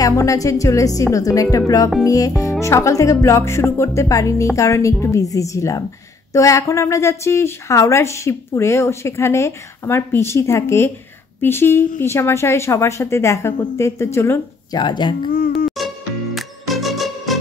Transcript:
কেমন আছেন? চলে এসেছি নতুন একটা ব্লগ নিয়ে। সকাল থেকে ব্লগ শুরু করতে পারিনি কারণ একটু বিজি ছিলাম। তো এখন আমরা যাচ্ছি হাওড়ার শিবপুরে, ও সেখানে আমার পিসি থাকে। পিসি পিসামশাই সবার সাথে দেখা করতে। তো চলুন যাওয়া যাক।